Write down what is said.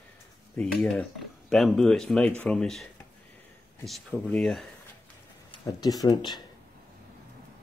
The bamboo it's made from is probably a different.